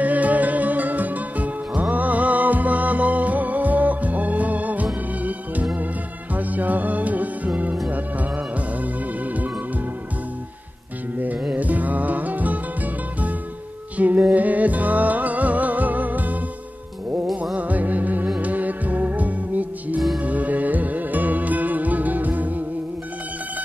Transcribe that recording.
玉のおごりとはしゃぐ姿に決めた決めたお前と道連れに。